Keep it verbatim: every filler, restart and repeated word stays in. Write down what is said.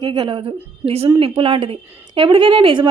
గెలవదు. నిజం నిప్పులాంటిది, ఎప్పటికైనా నిజం.